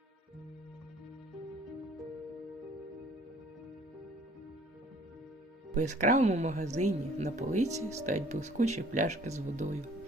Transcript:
У яскравому магазині на полиці стоять блискучі пляшки з водою.